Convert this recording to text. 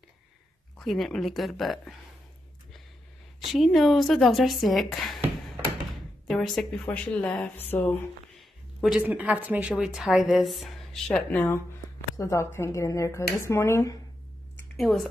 Clean it really good, but she knows the dogs are sick. They were sick before she left, so we just have to make sure we tie this shut now so the dog can't get in there, because this morning it was